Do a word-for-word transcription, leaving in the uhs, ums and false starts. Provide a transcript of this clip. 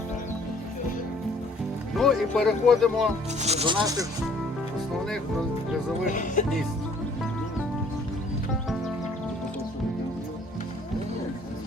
Ну і переходимо до наших основних призових місць.